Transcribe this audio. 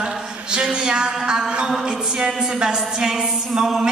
Jenny-Anne, Arnaud, Étienne, Sébastien, Simon.